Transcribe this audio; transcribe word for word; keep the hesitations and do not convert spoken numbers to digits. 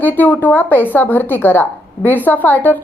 स्थगिती उठवा, पैसा भरती करा. बिरसा फायटर.